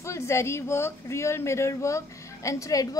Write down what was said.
Zari work, real mirror work and thread work.